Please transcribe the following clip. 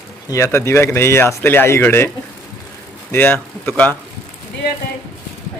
ही आता दिव्याक नाही, ही असतली आईकडे. दिव्या, तुका. दिव्या काय?